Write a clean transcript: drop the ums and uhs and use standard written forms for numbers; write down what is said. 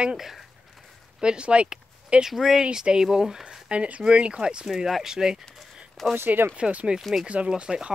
But it's like, it's really stable and it's really quite smooth actually. Obviously it doesn't feel smooth for me because I've lost like